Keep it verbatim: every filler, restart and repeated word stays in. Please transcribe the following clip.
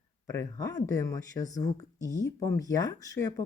Пригадуємо, що звук І пом'якшує.